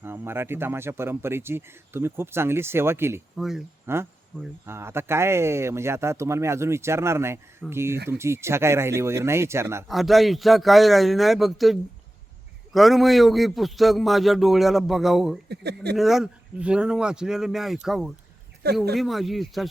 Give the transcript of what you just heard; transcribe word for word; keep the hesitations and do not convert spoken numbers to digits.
हां, मराठी तमाशा परंपरेची तुम्ही खूप चांगली सेवा केली. होय. हां. होय. हां, आता काय म्हणजे आता तुम्हाला मी अजून विचारणार नाही की तुमची इच्छा काय राहिली वगैरे, नाही विचारणार. आता इच्छा काय राहिली नाही, फक्त कर्मयोगी पुस्तक माझ्या डोळ्याला बघावं, निदान दुसऱ्यानं वाचलेलं मी ऐकावं, एवढी माझी इच्छा.